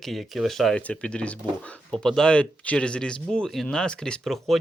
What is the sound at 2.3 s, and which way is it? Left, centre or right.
Speech, left.